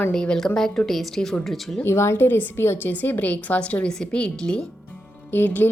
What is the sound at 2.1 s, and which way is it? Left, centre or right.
A woman's voice, left.